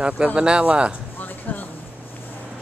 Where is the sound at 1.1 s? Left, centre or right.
Left.